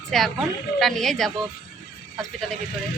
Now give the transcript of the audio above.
এখন ওটা নিয়েই যাব হসপিটালের ভিতরে।